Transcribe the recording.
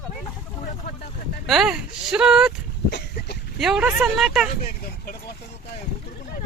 श्रुत, एवढा सन्नाटा. एकदम खडक वासाचं काय उतरू पण.